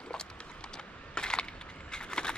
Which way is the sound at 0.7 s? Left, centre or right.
Left.